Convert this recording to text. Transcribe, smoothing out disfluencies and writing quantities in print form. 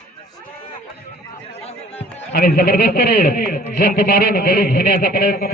आणि जबरदस्त red, jump मारून गडी घेण्याचा प्रयत्न.